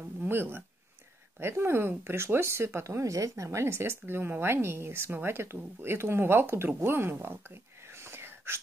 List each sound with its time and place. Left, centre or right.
0.2 s speech: right
6.8 s whispering: right